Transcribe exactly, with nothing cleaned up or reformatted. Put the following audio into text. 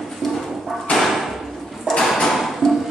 (no speech)